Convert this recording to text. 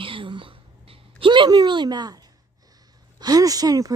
Him. He made me really mad. I understand your